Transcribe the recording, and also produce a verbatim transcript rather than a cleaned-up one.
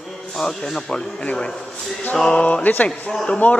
Okay, no problem. Anyway, so listen, tomorrow.